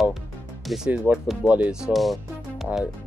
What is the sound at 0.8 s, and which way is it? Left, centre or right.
Speech, centre.